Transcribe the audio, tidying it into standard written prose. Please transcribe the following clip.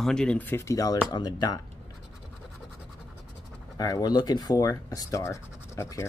$150 on the dot. All right, we're looking for a star up here.